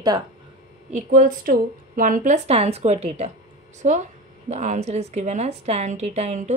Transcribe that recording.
Theta equals to 1 plus tan square theta. So the answer is given as tan theta into